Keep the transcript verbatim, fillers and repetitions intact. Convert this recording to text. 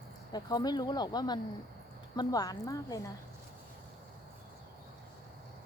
แต่เขาไม่รู้หรอกว่ามันมันหวานมากเลยนะ